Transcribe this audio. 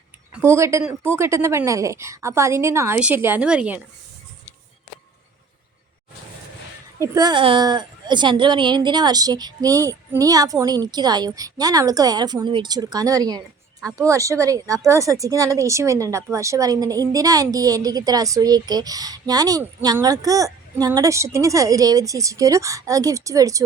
പൂ കെട്ടുന്ന പെണ്ണല്ലേ, അപ്പോൾ അതിന്റെ ഒന്നും ആവശ്യമില്ല എന്ന് പറയുകയാണ്. ഇപ്പോൾ ചന്ദ്ര പറയുകയാണ്, എന്തിനാ വർഷേ നീ ആ ഫോൺ എനിക്ക് തായോ, ഞാൻ അവൾക്ക് വേറെ ഫോൺ മേടിച്ചു കൊടുക്കാമെന്ന് പറയുകയാണ്. അപ്പോൾ വർഷ പറയും, അപ്പോൾ സച്ചിക്ക് നല്ല ദേഷ്യം വരുന്നുണ്ട്. അപ്പോൾ വർഷ പറയുന്നുണ്ട്, എന്തിനാ ആൻറ്റിക്ക് ഇത്ര അസൂയൊക്കെ, ഞങ്ങൾക്ക് ഞങ്ങളുടെ ഇഷ്ടത്തിന് രേവതി ചേച്ചിക്കൊരു ഗിഫ്റ്റ് മേടിച്ചു.